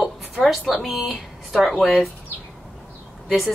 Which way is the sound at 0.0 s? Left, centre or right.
Centre.